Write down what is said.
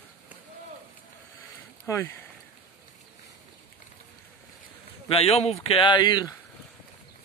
אוי. והיום הובקעה העיר.